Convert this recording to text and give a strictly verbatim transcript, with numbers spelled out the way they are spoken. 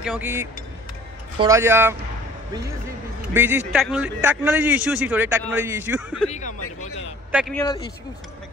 کیونکہ تھوڑا جیہا busy, technology issue سی تھوڑے، technology issue, technical issue.